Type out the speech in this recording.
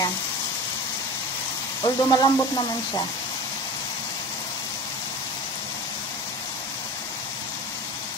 Although malambot naman siya.